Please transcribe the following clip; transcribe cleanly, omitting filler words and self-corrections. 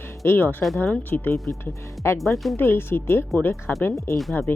এই অসাধারণ চিতই পিঠে। একবার কিন্তু এই শীতে করে খাবেন এইভাবে।